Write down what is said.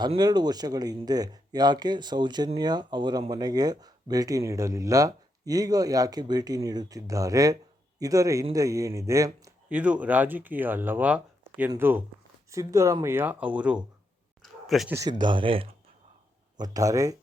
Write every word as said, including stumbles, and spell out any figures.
ಹನ್ನೆರಡು ವರ್ಷಗಳ ಹಿಂದೆ ಯಾಕೆ ಸೌಜನ್ಯ ಅವರ ಮನೆಗೆ ಭೇಟಿ ನೀಡಲಿಲ್ಲ? ಈಗ ಯಾಕೆ ಭೇಟಿ ನೀಡುತ್ತಿದ್ದಾರೆ? ಇದರ ಹಿಂದೆ ಏನಿದೆ? ಇದು ರಾಜಕೀಯ ಅಲ್ಲವಾ ಎಂದು ಸಿದ್ದರಾಮಯ್ಯ ಅವರು ಪ್ರಶ್ನಿಸಿದ್ದಾರೆ. ಒಟ್ಟಾರೆ.